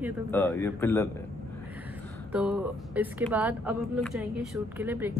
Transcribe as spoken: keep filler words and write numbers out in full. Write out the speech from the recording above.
ये तो हाँ, ये पिलर है। तो इसके बाद अब हम लोग जाएंगे शूट के लिए। ब्रेक।